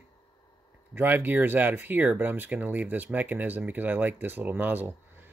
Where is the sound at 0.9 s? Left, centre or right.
Right.